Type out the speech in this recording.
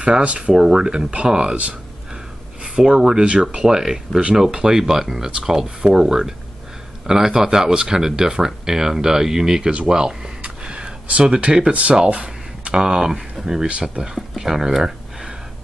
Fast forward and pause. Forward is your play. There's no play button. It's called forward. And I thought that was kind of different and unique as well. So the tape itself, let me reset the counter there.